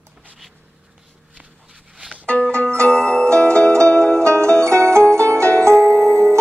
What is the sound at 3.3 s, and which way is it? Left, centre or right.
Music, centre.